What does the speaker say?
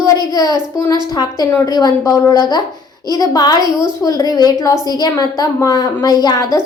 1.5 spoon ಅಷ್ಟು ಹಾಕ್ತೇನೆ ನೋಡ್ರಿ ಒಂದು ಬೌಲ್ ಒಳಗೆ. ಇದು ಭಾಳ ಯೂಸ್ಫುಲ್ ರೀ ವೇಟ್ ಲಾಸಿಗೆ ಮತ್ತು ಯಾವ್ದು.